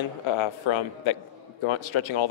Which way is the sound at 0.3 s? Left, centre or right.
Left.